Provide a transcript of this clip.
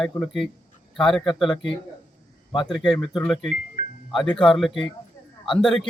నాయకులకి, కార్యకర్తలకి, పాత్రికేయ మిత్రులకి, అధికారులకి అందరికీ.